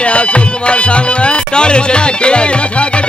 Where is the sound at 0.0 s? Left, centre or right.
Left.